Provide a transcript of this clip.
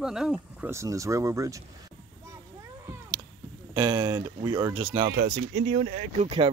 About now, crossing this railroad bridge. And we are just now passing Indian Echo Cavern.